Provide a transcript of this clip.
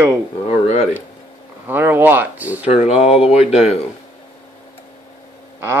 Alrighty. 100 watts. We'll turn it all the way down.